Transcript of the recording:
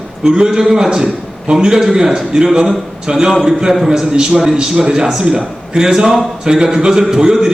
의료에 적용할지, 법률에 적용할지 이런 거는 전혀 우리 플랫폼에서는 이슈가 되지 않습니다. 그래서 저희가 그것을 보여드리기.